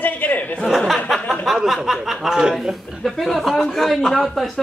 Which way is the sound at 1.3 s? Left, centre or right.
Centre.